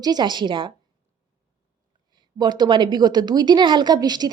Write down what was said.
চাষিরা। বর্তমানে বিগত 2 দিনের হালকা বৃষ্টিতে।